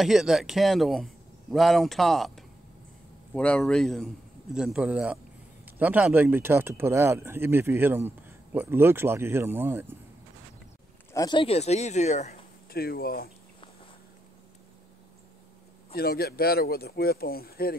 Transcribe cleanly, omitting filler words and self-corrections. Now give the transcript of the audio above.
I hit that candle right on top. For whatever reason, it didn't put it out. Sometimes they can be tough to put out, even if you hit them what looks like you hit them right. I think it's easier to get better with the whip on hitting.